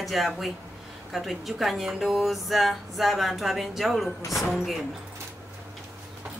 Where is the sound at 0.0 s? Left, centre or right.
Centre.